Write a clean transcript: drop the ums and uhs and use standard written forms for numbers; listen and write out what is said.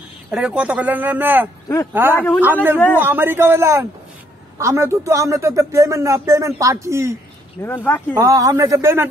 এটাকে কত করলেন না? হ্যাঁ, আপনার আমেরিকা হইলাম আমরা তো একটা পেমেন্ট না, পেমেন্ট পাখি। পেমেন্ট বাকি। হ্যাঁ, আমরা একটা পেমেন্ট।